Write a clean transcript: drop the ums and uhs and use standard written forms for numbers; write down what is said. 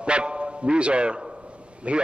But these are, he